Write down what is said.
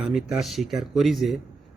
আমি তা স্বীকার করি যে।